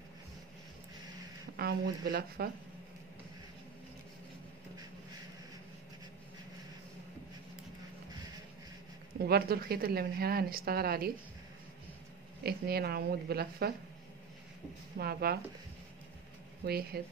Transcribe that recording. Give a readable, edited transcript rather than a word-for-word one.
عمود بلفة، وبرضو الخيط اللي من هنا هنشتغل عليه 2 عمود بلفة مع بعض، 1.